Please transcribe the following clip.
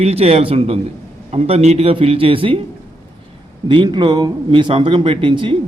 Fill చేయాల్సి ఉంటుంది. అంతా నీట్గా ఫిల్ చేసి దీంట్లో మీ సంతకం పెట్టించి.